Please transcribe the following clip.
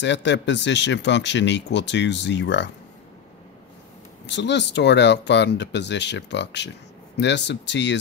Set that position function equal to 0. So let's start out finding the position function. S of t is